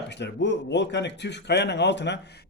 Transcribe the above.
Yapmışlar. Bu volkanik tüf kayanın altına.